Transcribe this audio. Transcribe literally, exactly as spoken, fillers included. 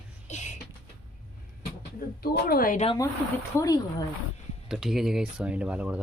তোর হয়, এটা আমার তোকে থোড়ি হয়। তো ঠিক আছে গাইস, সবাই মিলে ভালো করে।